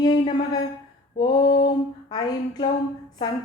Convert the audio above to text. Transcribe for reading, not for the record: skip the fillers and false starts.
நமக. ஓம் ஐம் க்ளௌம்.